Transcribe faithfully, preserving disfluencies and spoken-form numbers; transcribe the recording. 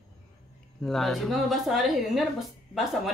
Claro. Si no nos vas a dar ese dinero, pues vas a morir.